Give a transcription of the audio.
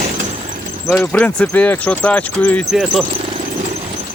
Ну і в принципі, якщо тачкою йти, то.